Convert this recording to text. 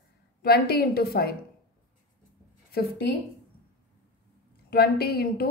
20 into 5 50, 20 into